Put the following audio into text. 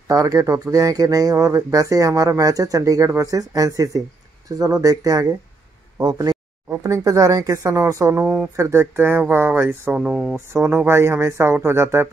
Target होते हैं कि नहीं। और वैसे ही हमारा मैच है चंडीगढ़ वर्सेस एनसीसी। तो चलो देखते हैं आगे। ओपनिंग पे जा रहे हैं किशन और सोनू। फिर देखते हैं, वाह भाई सोनू, सोनू भाई हमेशा आउट हो जाता है।